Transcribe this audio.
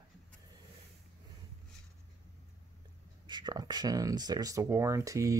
Instructions, there's the warranty.